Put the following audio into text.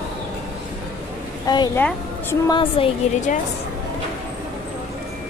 Öyle. Şimdi mağazaya gireceğiz.